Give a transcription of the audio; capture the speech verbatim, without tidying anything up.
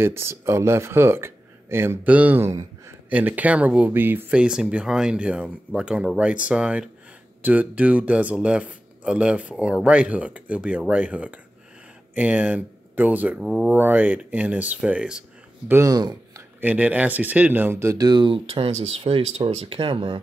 It's a left hook, and boom. And the camera will be facing behind him, like on the right side. Dude does a left, a left or a right hook. It'll be a right hook. And throws it right in his face. Boom. And then as he's hitting him, the dude turns his face towards the camera.